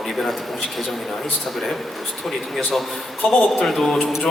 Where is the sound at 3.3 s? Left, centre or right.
Centre.